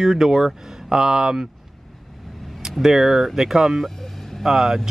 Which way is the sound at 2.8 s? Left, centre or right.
Centre.